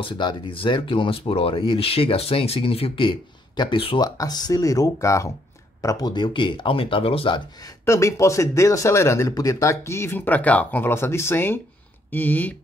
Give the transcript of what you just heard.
Velocidade de 0 km por hora e ele chega a 100, significa o quê? Que a pessoa acelerou o carro para poder o quê? Aumentar a velocidade. Também pode ser desacelerando, ele poderia estar aqui e vir para cá com a velocidade de 100 e ir.